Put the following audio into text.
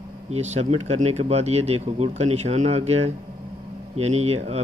ये सबमिट करने के बाद ये देखो गुड का निशान आ गया है, यानी ये।